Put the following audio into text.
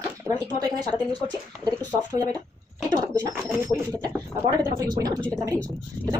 এবার একটু মতো এখানে সাদা তেল ইউজ করছি, এটা একটু সফট হয়ে যাবে। এটা একটু মতো, খুব বেশি না। এটা ইউজ করি লুচির ক্ষেত্রে, পরোটার ক্ষেত্রে ইউজ করি না, লুচির ক্ষেত্রে আমি ইউজ করি। এটা।